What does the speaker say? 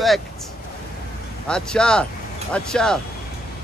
Perfect. Acha, acha.